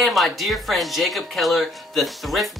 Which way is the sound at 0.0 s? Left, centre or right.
Centre.